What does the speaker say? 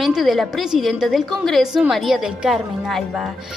De la presidenta del Congreso, María del Carmen Alva.